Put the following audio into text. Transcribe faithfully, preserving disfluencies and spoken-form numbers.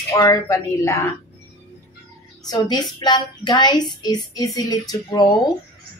Or vanilla. So this plant, guys, is easily to grow.